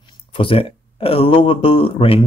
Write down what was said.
For the allowable range.